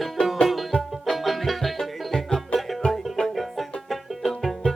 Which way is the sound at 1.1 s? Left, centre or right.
Centre.